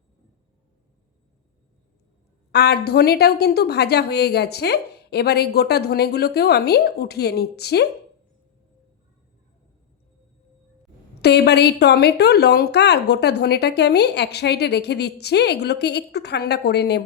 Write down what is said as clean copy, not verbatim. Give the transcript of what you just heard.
আর ধনেটাও কিন্তু ভাজা হয়ে গেছে। এবার এই গোটা ধনেগুলোকেও আমি উঠিয়ে নিচ্ছি। তো এবার এই টমেটো, লঙ্কা আর গোটা ধনেটাকে আমি এক সাইডে রেখে দিচ্ছি, এগুলোকে একটু ঠান্ডা করে নেব।